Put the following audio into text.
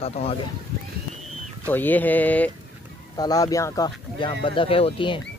बताता हूँ आगे। तो ये है तालाब यहाँ का, जहाँ बतखें होती हैं।